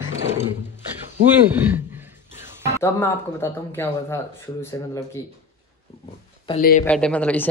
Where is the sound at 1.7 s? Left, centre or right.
Centre.